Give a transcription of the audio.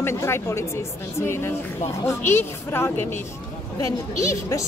Drei Polizisten zu Ihnen. Und ich frage mich, wenn ich